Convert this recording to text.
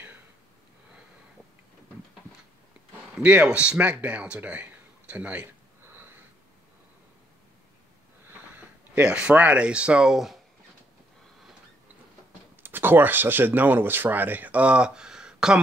Yeah, it was SmackDown tonight. Yeah, Friday. So, of course, I should have known it was Friday. Come